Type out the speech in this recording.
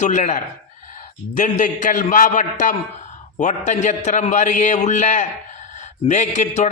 திண்டுக்கல் மாவட்டம் ஒட்டன்சத்திரம் அருகே உள்ள மேற்கு.